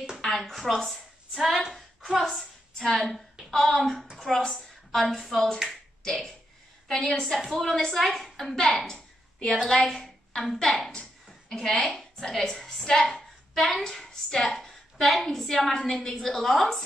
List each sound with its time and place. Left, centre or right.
0.2 s speech: centre
2.1 s a woman's voice: centre
3.5 s a woman's voice: centre
4.4 s a woman's voice: centre
4.9 s a woman's voice: centre
5.7 s finger snapping: centre
6.9 s a woman's voice: centre
8.6 s a sound: centre
9.7 s a woman's voice: centre